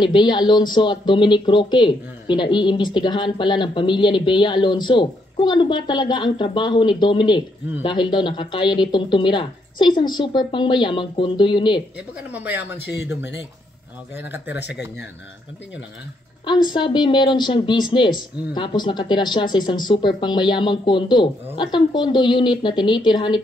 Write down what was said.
Ni Bea Alonzo at Dominic Roque. Pinaiimbestigahan pala ng pamilya ni Bea Alonzo kung ano ba talaga ang trabaho ni Dominic dahil daw nakakaya nitong tumira sa isang super pangmayamang condo unit. Eh, baka naman mayaman si Dominic. Okay, nakatira siya ganyan. Ah, continue lang ah. Ang sabi, meron siyang business, tapos nakatira siya sa isang super pangmayamang condo at ang condo unit na tinitirhan ni